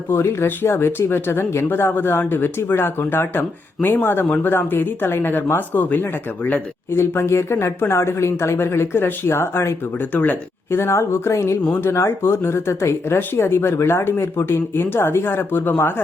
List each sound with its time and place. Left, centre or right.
0.1 s speech: left
6.9 s speech: left
10.0 s speech: left
10.7 s speech: left